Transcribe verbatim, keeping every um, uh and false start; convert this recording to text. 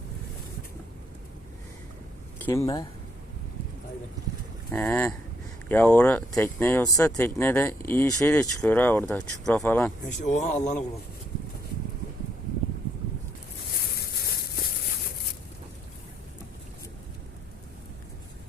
Kim be? He. Ya ora tekne olsa teknede iyi şey de çıkıyor ha orada. Çupra falan. İşte oha Allah'ına kurban.